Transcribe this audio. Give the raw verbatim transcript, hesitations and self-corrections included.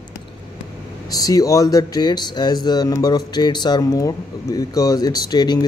See all the trades, as the number of trades are more because it's trading with.